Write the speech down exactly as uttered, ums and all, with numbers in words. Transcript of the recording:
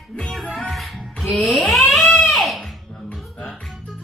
¿Qué? Me gusta.